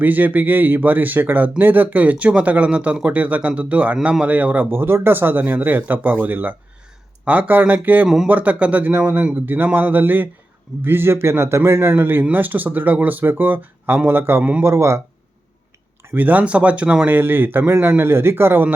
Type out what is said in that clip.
ಬಿಜೆಪಿಗೆ ಈ ಬಾರಿ 15%ಕ್ಕೂ ಹೆಚ್ಚು ಮತಗಳನ್ನು ತಂದುಕೊಟ್ಟಿರ್ತಕ್ಕಂಥದ್ದು ಅಣ್ಣಾಮಲೈ ಅವರ ಬಹುದೊಡ್ಡ ಸಾಧನೆ ಅಂದರೆ ತಪ್ಪಾಗೋದಿಲ್ಲ. ಆ ಕಾರಣಕ್ಕೆ ಮುಂಬರ್ತಕ್ಕಂಥ ದಿನಮಾನದಲ್ಲಿ ಬಿಜೆಪಿಯನ್ನು ತಮಿಳುನಾಡಿನಲ್ಲಿ ಇನ್ನಷ್ಟು ಸದೃಢಗೊಳಿಸಬೇಕು. ಆ ಮೂಲಕ ಮುಂಬರುವ ವಿಧಾನಸಭಾ ಚುನಾವಣೆಯಲ್ಲಿ ತಮಿಳುನಾಡಿನಲ್ಲಿ ಅಧಿಕಾರವನ್ನು.